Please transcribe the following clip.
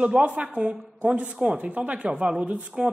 Do Alfacon com desconto. Então tá aqui, ó, valor do desconto.